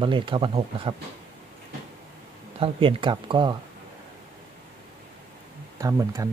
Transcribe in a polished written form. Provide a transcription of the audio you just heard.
Baud rate 9600นะครับ ถ้าเปลี่ยนกลับก็ ทำเหมือนกัน